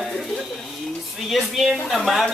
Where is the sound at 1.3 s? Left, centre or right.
Centre.